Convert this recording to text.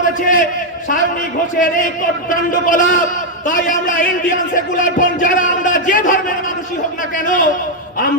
করেছে সায়নী ঘোষের এই কাণ্ডকলাপ। তাই আমরা Indian secular front যারা, আমরা যে ধর্মের মানুষই হোক না কেন, আমরা।